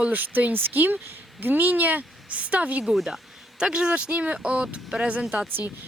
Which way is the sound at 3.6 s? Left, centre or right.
Centre.